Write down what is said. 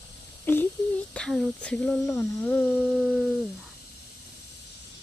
Ý, thà rồi thứ lo lo nó.